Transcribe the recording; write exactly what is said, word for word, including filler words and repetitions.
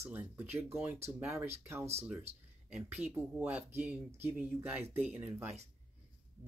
But you're going to marriage counselors and people who have given, given you guys dating advice.